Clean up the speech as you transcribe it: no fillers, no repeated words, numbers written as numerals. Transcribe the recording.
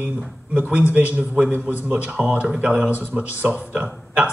McQueen's vision of women was much harder and Galliano's was much softer.